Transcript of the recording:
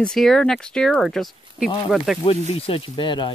Here next year, or just keep what the... It wouldn't be such a bad idea.